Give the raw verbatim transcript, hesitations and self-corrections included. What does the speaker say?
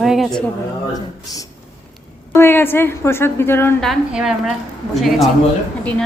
হয়ে গেছে, হয়ে গেছে প্রসাদ বিতরণ ডান। এবার আমরা বসে গেছি ডিনার।